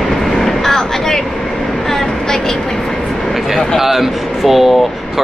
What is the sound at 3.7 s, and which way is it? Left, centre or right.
Speech, centre.